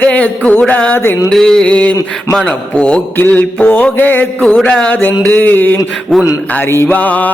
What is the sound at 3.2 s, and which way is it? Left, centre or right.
Mantra, left.